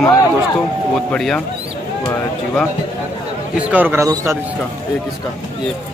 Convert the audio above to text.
मांग रहे दोस्तों, बहुत बढ़िया, वाह जी वाह। इसका और करा दोस्तों, इसका एक, इसका ये।